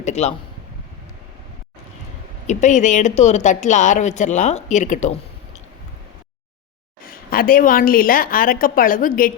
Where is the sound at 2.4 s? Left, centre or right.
Left.